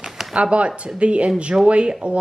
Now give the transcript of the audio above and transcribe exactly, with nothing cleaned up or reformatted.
I bought the Enjoy